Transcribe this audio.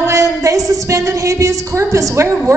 When they suspended habeas corpus, where were